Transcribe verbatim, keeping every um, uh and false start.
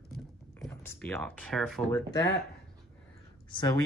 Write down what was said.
Let's be all careful with that. So we